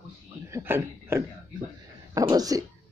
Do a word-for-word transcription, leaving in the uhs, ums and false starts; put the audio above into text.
Aduh, aduh. Apa sih?